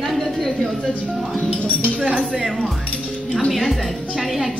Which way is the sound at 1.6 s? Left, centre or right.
Left.